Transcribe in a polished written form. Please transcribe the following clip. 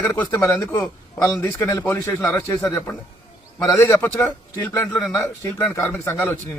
దగ్గరకు వస్తే మరి ఎందుకు వాళ్ళని తీసుకుని వెళ్ళి police station arrest చేశారు చెప్పండి? మరి అదే చెప్పొచ్చుగా. స్టీల్ ప్లాంట్ లో నిన్న స్టీల్ ప్లాంట్ కార్మిక సంఘాలు వచ్చినాయి.